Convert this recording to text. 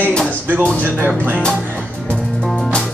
In this big old jet airplane.